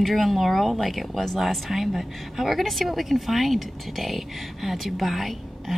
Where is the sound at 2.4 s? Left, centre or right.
Centre.